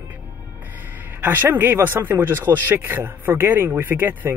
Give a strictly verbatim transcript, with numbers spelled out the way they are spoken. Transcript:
Hashem gave us something which is called shikha, forgetting, we forget things.